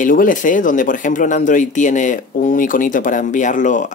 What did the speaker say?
El VLC, donde por ejemplo en Android tiene un iconito para enviarlo